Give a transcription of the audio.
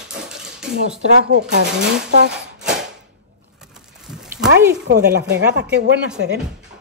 Nos trajo carnitas. Ay, hijo de la fregada, qué buenas se ven.